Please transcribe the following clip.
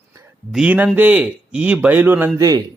దీనందే ఈ బయలునందే.